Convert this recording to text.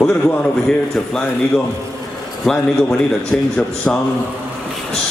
We're going to go on over here to Flying Eagle. Flying Eagle, we need a change-up song.